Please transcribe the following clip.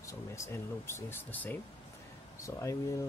So mesh and loops is the same. So I will